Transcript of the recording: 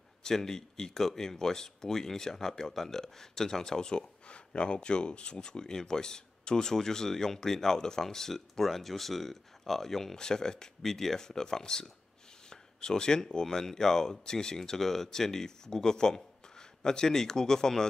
建立一个 invoice，不会影响它表单的正常操作。然后就输出 invoice，输出就是用 print out 的方式，不然就是用 save as PDF 的方式。首先，我们要进行这个建立 Google Form。那建立 Google Form 呢，